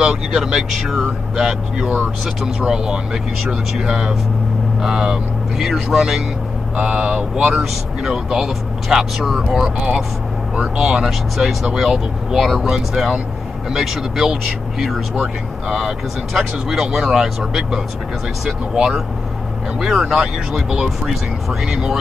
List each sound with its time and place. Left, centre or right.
0.0 s speech: centre
5.6 s speech: centre
6.8 s speech: centre
8.0 s speech: centre
16.3 s speech: centre